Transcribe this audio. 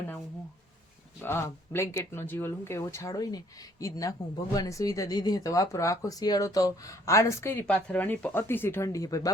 બનાવું હું. આ બ્લેન્કેટનો જે ઓલું શું કે ઓછાડ હોય ને એ જ નાખું. ભગવાને સુવિધા દીધી તો વાપરો. આખો શિયાળો તો આળસ કરી પાથરવાની, પણ અતિશય ઠંડી છે ભાઈ.